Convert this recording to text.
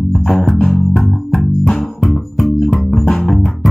(no speech)